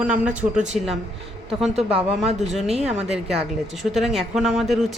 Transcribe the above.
আমরা ছোট ছিলাম তখন তো বাবা মা দুজনেই আমাদেরকে আগলেছে, সুতরাং এখন আমাদের উচিত।